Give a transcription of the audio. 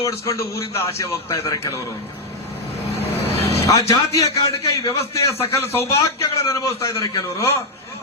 ಓಡಿಸ್ಕೊಂಡು ಊರಿಂದ ಆಚೆ ಹೋಗ್ತಾ ಇದ್ದಾರೆ ಕೆಲವರು. ಆ ಜಾತಿಯ ಕಾರಣಕ್ಕೆ ಈ ವ್ಯವಸ್ಥೆಯ ಸಕಲ ಸೌಭಾಗ್ಯಗಳನ್ನು ಅನುಭವಿಸ್ತಾ ಇದ್ದಾರೆ ಕೆಲವರು.